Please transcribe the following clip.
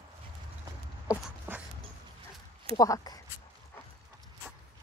Walk.